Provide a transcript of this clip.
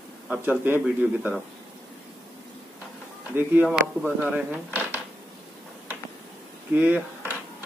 अब चलते हैं वीडियो की तरफ। देखिए, हम आपको बता रहे हैं कि।